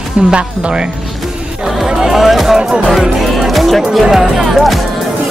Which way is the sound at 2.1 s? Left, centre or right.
Centre.